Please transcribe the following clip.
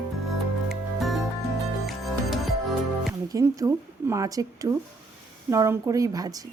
আমি কিন্তু মাছ একটু নরম করেই ভাজি।